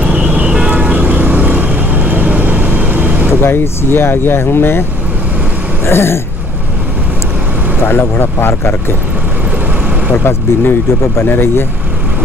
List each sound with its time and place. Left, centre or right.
0.5 s vehicle: right
3.4 s speech: left
5.9 s speech: left
7.8 s speech: left
10.2 s speech: left